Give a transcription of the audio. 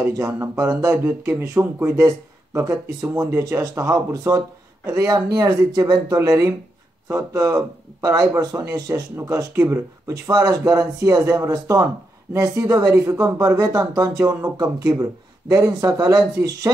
I Jahannam. Prandaj duhet të kemi shumë kujdes nga këtë sëmundje që është hapur sot, edhe janë njerëzit që bën tolerim, thotë për ai personi është që nuk është kibr. Po çfarë është garancia e zemrës tonë? Ne si do verifikojmë për veten tonë që unë nuk kam kibr? Derisa kalojmë si.